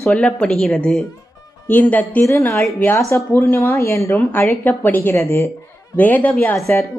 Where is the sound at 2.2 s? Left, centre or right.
Left.